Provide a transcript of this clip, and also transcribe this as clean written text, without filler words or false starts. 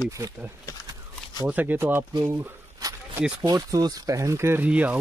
होता है। हो सके तो आप लोग स्पोर्ट्स शूज़ पहनकर ही आओ।